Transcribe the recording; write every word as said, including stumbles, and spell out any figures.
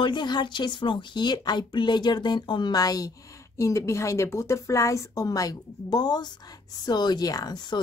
All the heart shapes from here, I layer them on my in the behind the butterflies on my bows. So yeah, so.